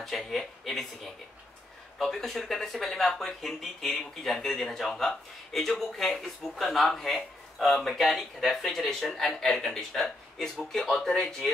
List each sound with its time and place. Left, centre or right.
0.0 s speech: centre